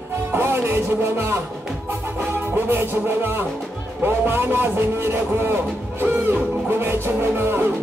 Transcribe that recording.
Koona ekigoma, kuba ekigoma, omwana azinireko, kuba ekigoma.